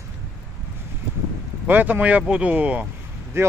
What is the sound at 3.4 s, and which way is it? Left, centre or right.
Speech, right.